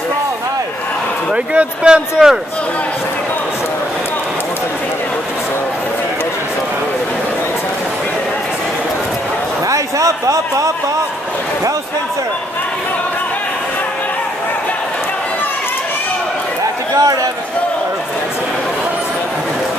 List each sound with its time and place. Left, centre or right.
1.3 s speech: centre
9.7 s a man's voice: right
16.9 s a man's voice: right